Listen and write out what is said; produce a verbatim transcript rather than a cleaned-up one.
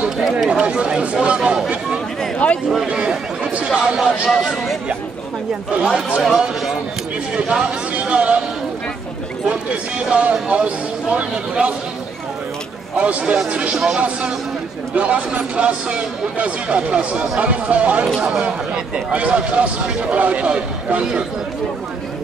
Aber ich möchte vorher noch bitten, für die Bundesliga-Mannschaften bereitzuhalten, die vier Jahressieger und die Sieger aus folgenden Klassen, aus der Zwischenklasse, der offenen Klasse und der Siegerklasse. Alle V eins dieser Klassen bitte bereithalten. Danke.